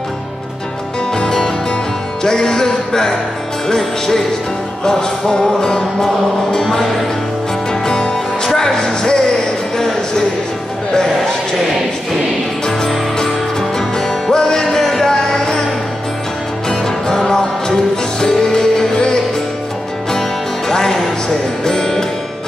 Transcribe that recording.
Jack his back, click his thoughts for a moment. Scratches his head, does his best James Dean. Well, in there, Diane, come on to the city. Diane said, baby.